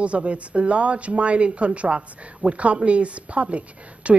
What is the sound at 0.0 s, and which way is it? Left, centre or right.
Speech, right.